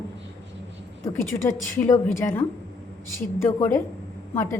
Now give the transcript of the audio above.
তো কিছুটা ছিল ভেজানো, সিদ্ধ করে মাটন।